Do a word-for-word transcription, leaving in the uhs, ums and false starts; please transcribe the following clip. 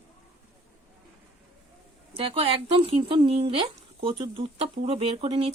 দেখো একদম কিন্তু নিংড়ে কচুর দুধটা পুরো বের করে নিয়েছি।